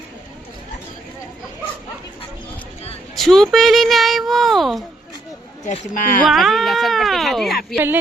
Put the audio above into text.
છું પેલીને આવ્યો. ચશ્મા, પછી લસણપટ્ટી ખાધી આપી. પહેલે.